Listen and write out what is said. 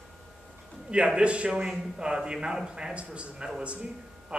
Yeah, this showing the amount of planets versus metallicity.